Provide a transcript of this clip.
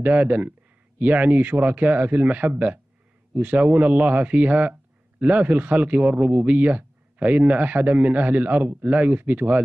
أندادا، يعني شركاء في المحبة، يساوون الله فيها لا في الخلق والربوبية، فإن أحدا من أهل الأرض لا يثبت هذا.